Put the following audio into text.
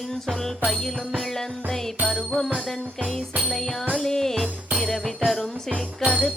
சொல் பயிலும் இளந்தை பருவமதன் கை சிலையாலே பிறவி தரும் சிக்கது.